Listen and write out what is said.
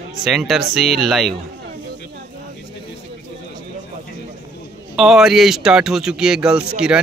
Centre से live. और ये स्टार्ट हो चुकी है गर्ल्स की रन।